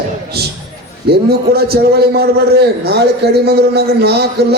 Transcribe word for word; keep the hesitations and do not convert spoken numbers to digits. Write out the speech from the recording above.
ಎಲ್ಲೂ ಕೂಡ ಚಳವಳಿ ಮಾಡಬೇಡ್ರಿ. ನಾಳೆ ಕಡಿಮೆ ಅಂದ್ರು ನಂಗೆ ನಾಲ್ಕು.